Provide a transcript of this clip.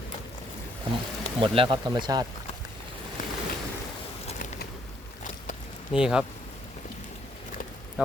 หมดแล้วครับธรรมชาติ นี่ครับ